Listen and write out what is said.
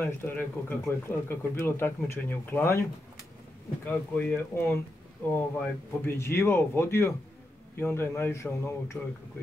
Što je rekao kako je bilo takmičenje u klanju, kako je on pobjeđivao, vodio i onda je naišao na ovog čovjeka koji